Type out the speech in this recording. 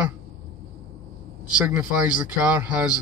Signifies the car has